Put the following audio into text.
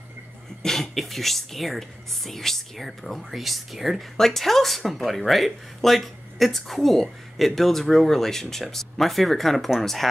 If you're scared, say you're scared, bro. Are you scared? Like, tell somebody, right? Like, it's cool. It builds real relationships. My favorite kind of porn was